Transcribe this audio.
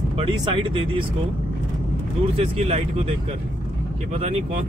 बड़ी साइड दे दी इसको, दूर से इसकी लाइट को देखकर कि पता नहीं कौन।